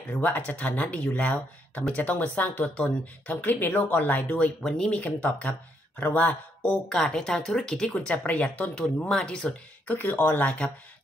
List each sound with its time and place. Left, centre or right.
0.1 s speech: left
4.6 s speech: centre
6.6 s speech: centre
9.8 s speech: left